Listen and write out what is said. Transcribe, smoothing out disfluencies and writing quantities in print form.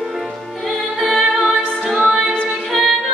And there are storms we cannot.